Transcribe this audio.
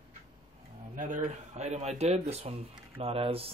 Another item I did, this one not as